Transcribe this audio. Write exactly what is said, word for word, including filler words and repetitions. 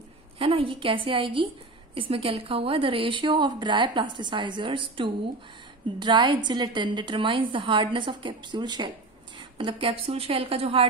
है ना। ये कैसे आएगी, इसमें क्या लिखा हुआ है, the ratio of dry plasticizers to dry gelatin determines the hardness of capsule shell. मतलब कैप्सूल शेल का जो हार्ड।